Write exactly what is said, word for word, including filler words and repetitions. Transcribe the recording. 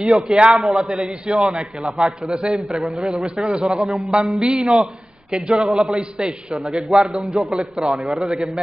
Io che amo la televisione, che la faccio da sempre, quando vedo queste cose sono come un bambino che gioca con la PlayStation, che guarda un gioco elettronico. Guardate che